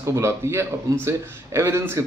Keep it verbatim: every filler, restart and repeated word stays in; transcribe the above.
को बुलाती है और उनसे एविडेंस के।